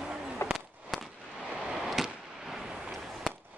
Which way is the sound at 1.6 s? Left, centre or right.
Centre.